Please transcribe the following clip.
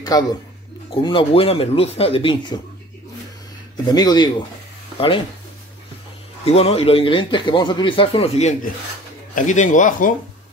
Pescado con una buena merluza de pincho de mi amigo Diego, ¿vale? Y bueno, y los ingredientes que vamos a utilizar son los siguientes. Aquí tengo ajo.